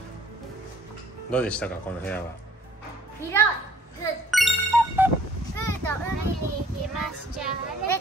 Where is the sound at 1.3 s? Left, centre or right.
Centre.